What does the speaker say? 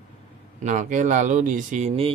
Nah, oke, lalu di sini